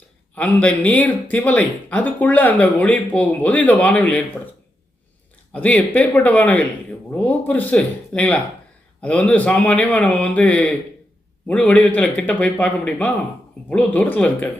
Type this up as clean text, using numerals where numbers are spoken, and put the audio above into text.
அந்த நீர் திவலை அதுக்குள்ளே அந்த ஒளி போகும்போது இந்த வானவில் ஏற்படுது. அது எப்பேற்பட்ட வானவில், எவ்வளோ பெருசு இல்லைங்களா? அதை வந்து சாமானியமாக நம்ம வந்து முழு வடிவத்தில் கிட்ட போய் பார்க்க முடியுமா? அவ்வளோ தூரத்தில் இருக்காது.